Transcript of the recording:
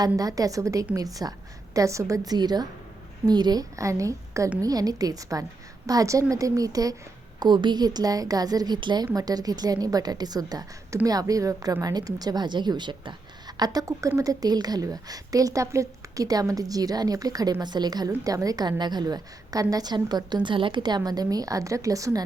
कांदा, त्यासोबत एक मिरचा, त्यासोबत जिरं, मिरे आणि कलमी आणि तेजपान. भाज्यांमध्ये मी इथे कोबी घेतला आहे, गाजर घेतला आहे, मटर घेतले आणि बटाटेसुद्धा. तुम्ही आवडीप्रमाणे तुमच्या भाज्या घेऊ शकता. आता कुकरमध्ये तेल घालूया. तेल तापलं की त्यामध्ये जिरं आणि आपले खडे मसाले घालून त्यामध्ये कांदा घालूया. कांदा छान परतून झाला की त्यामध्ये मी अद्रक, लसूण.